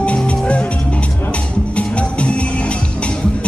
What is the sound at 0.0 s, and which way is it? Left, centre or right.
Music, left.